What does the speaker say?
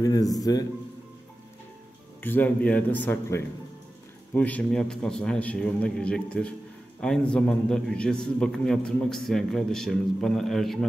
Evinizde güzel bir yerde saklayın. Bu işlemi yaptıktan sonra her şey yoluna girecektir. Aynı zamanda ücretsiz bakım yaptırmak isteyen kardeşlerimiz bana Ercüment.